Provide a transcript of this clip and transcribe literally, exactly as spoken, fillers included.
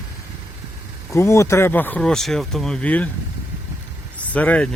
Кому треба хороший автомобіль, середня.